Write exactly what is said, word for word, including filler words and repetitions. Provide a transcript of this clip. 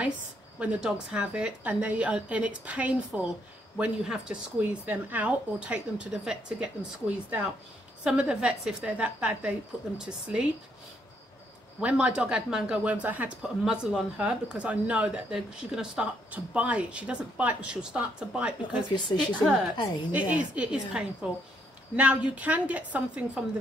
When the dogs have it, and they are, and it's painful when you have to squeeze them out or take them to the vet to get them squeezed out. Some of the vets, if they're that bad, they put them to sleep. When my dog had mango worms, I had to put a muzzle on her because I know that she's going to start to bite. She doesn't bite, but she'll start to bite because it obviously she's hurts. In pain, yeah. It is, it is yeah. painful. Now you can get something from the